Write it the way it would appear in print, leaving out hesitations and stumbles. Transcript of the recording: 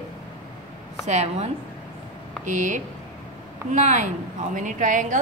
7, 8, 9. How many triangles?